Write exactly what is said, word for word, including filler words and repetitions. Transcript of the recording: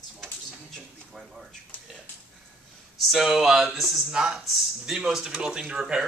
Small percentage can be quite large. Yeah. So uh, this is not the most difficult thing to repair.